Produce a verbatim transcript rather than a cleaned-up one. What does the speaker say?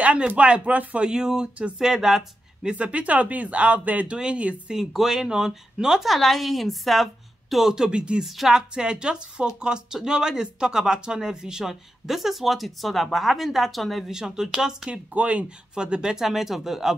Amebo I brought for you to say that Mister Peter Obi is out there doing his thing, going on, not allowing himself to, to be distracted, just focus. You know, when they talk about tunnel vision, this is what it's all about, having that tunnel vision to just keep going for the betterment of the of